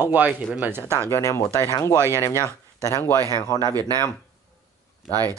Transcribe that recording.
Quay thì bên mình sẽ tặng cho anh em một tay thắng quay nha anh em nha. Tay thắng quay hàng Honda Việt Nam. Đây.